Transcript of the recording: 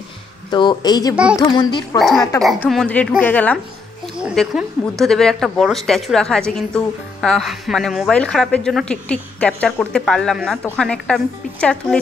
তো এই যে বুদ্ধ মন্দির, প্রথম একটা বুদ্ধ মন্দিরে ঢুকে গেলাম। দেখুন বুদ্ধদেবের একটা বড় স্ট্যাচু রাখা আছে, কিন্তু মানে মোবাইল খারাপের জন্য ঠিক ঠিক ক্যাপচার করতে পারলাম না। তো ওখানে একটা আমি পিকচার তুলে।